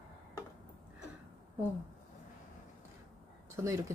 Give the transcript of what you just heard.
저는 이렇게.